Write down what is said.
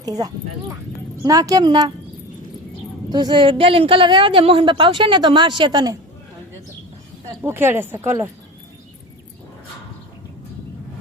જા. ના, કેમ ના? તું ડેલીન કલર રહેવા દે. મોહન બાપા આવશે ને તો મારશે તને. ઉખેડે છે કલર.